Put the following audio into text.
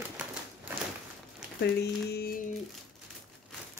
Beli.